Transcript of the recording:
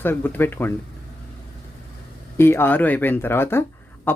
ఒకసారి గుర్తుపెట్టుకోండి. ఈ 6 అయిపోయిన తర్వాత.